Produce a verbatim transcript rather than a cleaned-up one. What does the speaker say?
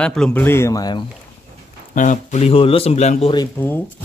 Belum beli kemarin. Nah, beli holo sembilan puluh ribu.